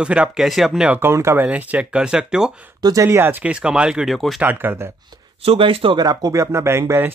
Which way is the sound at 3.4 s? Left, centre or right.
Centre.